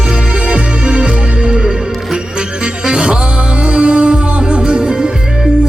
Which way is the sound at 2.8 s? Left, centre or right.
Right.